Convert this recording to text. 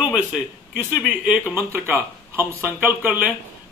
में से किसी भी एक मंत्र का हम संकल्प कर लें।